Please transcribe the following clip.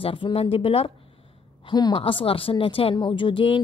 في ال mandibular هم أصغر سنتين موجودين.